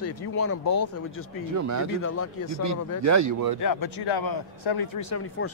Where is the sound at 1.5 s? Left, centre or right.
Right.